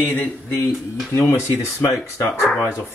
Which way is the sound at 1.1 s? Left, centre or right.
Left.